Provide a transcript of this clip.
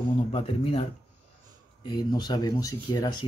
Cómo nos va a terminar. No sabemos siquiera si